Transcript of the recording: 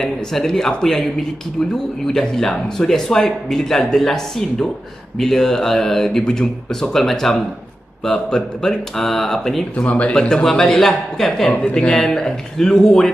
Suddenly apa yang you miliki dulu, you dah hilang. So that's why bila the last scene tu, bila dia berjumpa, so called macam apa ni, Pertemuan balik. Pertemuan balik lah, bukan, bukan, Oh, dengan leluhur dia.